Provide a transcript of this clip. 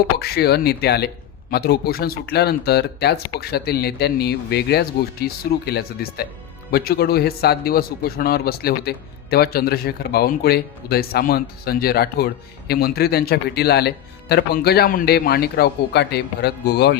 पक्षीय नेते आले. मात्र उपोषण सुटल्यानंतर त्याच पक्षातील नेत्यांनी वेगळ्याच गोष्टी सुरू केल्याचं दिसतंय. बच्चू कडू हे 7 दिवस उपोषणावर बसले होते, तेव्हा चंद्रशेखर बावनकुळे, उदय सामंत, संजय राठोड हे मंत्री त्यांच्या भेटीला आले, तर पंकजा मुंडे, माणिकराव कोकाटे, भरत गोगावले.